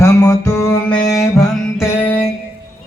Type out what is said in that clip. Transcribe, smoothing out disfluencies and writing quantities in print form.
Khamatu me bhante.